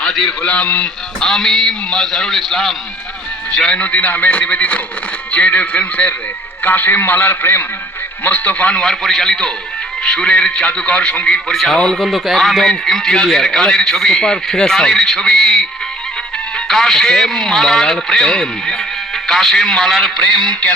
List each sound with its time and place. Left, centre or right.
0.0 s a man's voice: centre
1.3 s a man's voice: centre
3.5 s a man's voice: centre
8.8 s a man's voice: centre
20.5 s a man's voice: centre